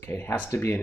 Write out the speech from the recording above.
Okay, it has to be an